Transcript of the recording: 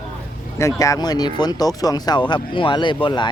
เนื่องจากมื้อนี้ฝนตกช่วงเช้าครับงัวเลยบ่หลาย